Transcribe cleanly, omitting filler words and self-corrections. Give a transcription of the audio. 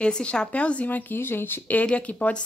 Esse chapéuzinho aqui, gente, ele aqui pode